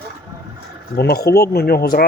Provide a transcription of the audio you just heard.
Бо на холодну нього зразу.